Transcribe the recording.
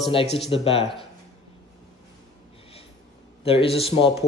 An exit to the back. There is a small